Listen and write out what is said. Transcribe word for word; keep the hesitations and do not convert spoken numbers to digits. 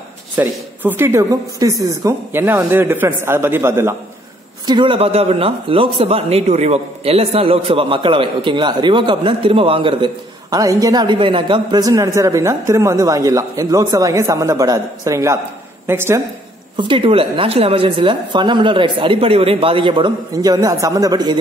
சரி, fifty டூக்கும் fifty சிக்ஸ்க்கும் என்ன வந்து டிஃபரன்ஸ், அதை பத்தி பார்த்துடலாம். ஃபிஃப்டி டூல பார்த்தோம் அப்படின்னா Lok Sabha need to revoke. எல்எஸ்னா Lok Sabha மக்களவை, ஓகேங்களா. ரிவோக் அப்படின்னா திரும்ப வாங்குறது. ஆனா இங்க என்ன அப்படி பார்த்தீங்கன்னாக்கா பிரசிடென்ட் நினைச்சார் அப்படின்னா திரும்ப வந்து வாங்கிடலாம், லோக்சபா இங்க சம்பந்தப்படாது, சரிங்களா. நெக்ஸ்ட் ஃபிஃப்டி டூல நேஷனல் எமர்ஜென்சில ஃபண்டமெண்டல் ரைட்ஸ் அடிப்படை உரிமை பாதிக்கப்படும். இங்க வந்து அது சம்பந்தப்பட்டு.